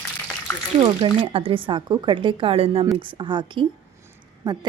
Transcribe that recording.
ಇಷ್ಟು ಒಗ್ಗರಣೆ ಆದರೆ ಸಾಕು. ಕಡಲೆಕಾಳನ್ನು ಮಿಕ್ಸ್ ಹಾಕಿ ಮತ್ತು.